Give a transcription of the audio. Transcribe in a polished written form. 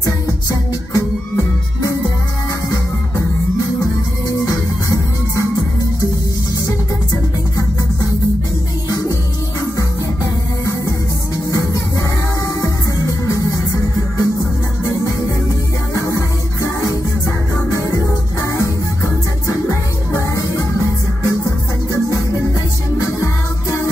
ใจฉันคงหยุดไม่ได้ แต่ไม่ไหว ให้เธอดูดีฉันก็จะไม่ขับและปล่อยให้เป็นไปอย่างนี้ Yeah แล้วมันจะยังไงเธอก็เป็นความลับได้ไหมเรื่องนี้อย่าเล่าให้ใครเธอก็ไม่รู้ไปคงจะทนไม่ไหวแม้จะเป็นความฝันก็ไม่เป็นไรช่างมันแล้วกัน